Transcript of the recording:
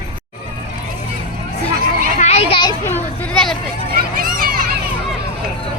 Hi guys, మేము ముద్దుల దగ్గరకు వచ్చాం.